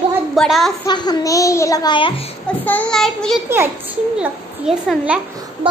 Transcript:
बहुत बड़ा सा हमने ये लगाया और सनलाइट मुझे इतनी अच्छी नहीं लगती है सनलाइट।